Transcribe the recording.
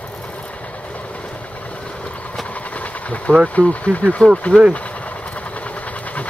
The flight to Fiji Shore today.